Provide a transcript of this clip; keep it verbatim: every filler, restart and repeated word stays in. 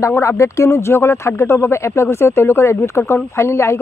ডাঙৰ আপডেট, কিয়নো যিসকলে থাৰ্ড গ্ৰেডৰ বাবে এপ্লাই কৰিছে, তেওঁলোকৰ এডমিট কাৰ্ডখন ফাইনেলি আহি গ'ল।